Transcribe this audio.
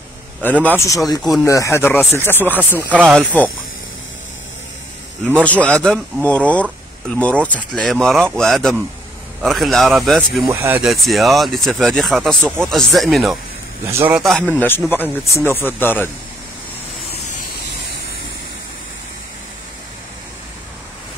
أنا ما عرفتش واش غادي يكون حادر راسي لتحت ولا خاصني نقراها الفوق. المرجو عدم المرور تحت العمارة وعدم ركن العربات بمحاذاتها لتفادي خطر سقوط أجزاء منها. الحجرة طاح منها، شنو باقي نتسناو في الدار هادي؟